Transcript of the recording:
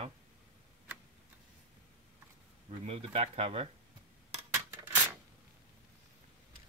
Remove the back cover.